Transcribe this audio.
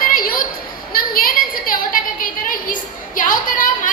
Youth ನಮ್ಗೆ ಏನ್ ಅನ್ಸುತ್ತೆ ಓಟ್ ಹಾಕಕ್ಕೆ? ಈ ತರ ಯಾವ ತರ?